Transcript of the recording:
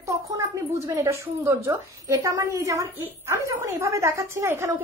তখন আপনি বুঝবেন এটা সৌন্দর্য। এটা মানে এই যে আমার আমি যখন এইভাবে দেখাচ্ছি না, এখানেও।